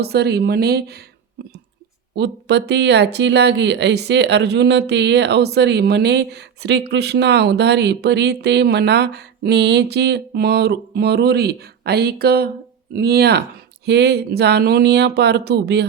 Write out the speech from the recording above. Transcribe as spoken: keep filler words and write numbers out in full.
अवसरी म्हणे उत्पत्ती याची लागी. ऐसे अर्जुन तेये अवसरी म्हणे श्रीकृष्ण अवधारी. परी ते मना नेयेची मरुरी. ऐकनिया हे जाणोनिया पार्थू.